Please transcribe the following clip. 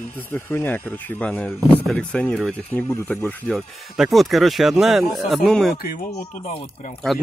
Это хуйня, короче, ебаная, сколлекционировать их, не буду так больше делать. Так вот, короче, одну мы... Его вот туда вот прям.